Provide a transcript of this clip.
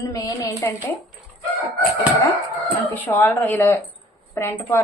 Main ఏంటంటే ఇక్కడ మనకి షోల్డర్ ఇలా ఫ్రంట్ పార్ట్.